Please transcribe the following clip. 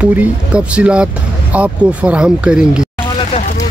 पूरी तफसीलात आपको फराहम करेंगे।